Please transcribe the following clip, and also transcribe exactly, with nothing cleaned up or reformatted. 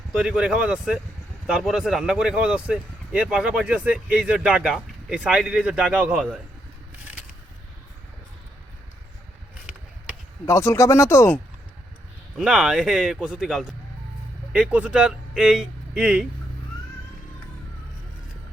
তৈরি করে খাওয়া যাচ্ছে, তারপর আছে রান্না করে খাওয়া যাচ্ছে। এর পাশাপাশি আছে এই যে ডাগা, এই সাইডের এই যে ডাগাও খাওয়া যায়। গাল চুলকাবে না তো? না, এ কচুতি গাল, এই কচুটার এই ই।